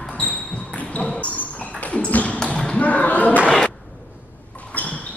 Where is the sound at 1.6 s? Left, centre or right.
Left.